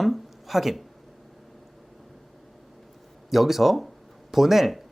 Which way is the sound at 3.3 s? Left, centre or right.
Centre.